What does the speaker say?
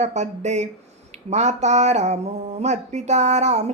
प्रपद्ये। माता रामो मत्पिता।